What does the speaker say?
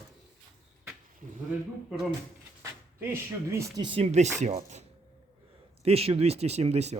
З редуктором 1270. 1270.